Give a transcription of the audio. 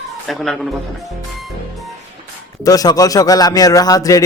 এখন আর কোনো কথা নাই। তো সকাল সকাল আমি আর রাহাত রেডি।